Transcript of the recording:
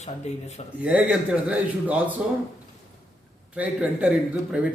ಸಾಧ್ಯ ಇದೆ ಸರ್? ಹೇಗೆ ಅಂತ ಹೇಳಿದ್ರೆ, you should also try to enter in the private.